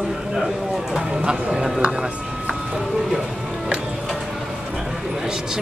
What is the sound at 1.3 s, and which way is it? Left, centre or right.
Speech, right.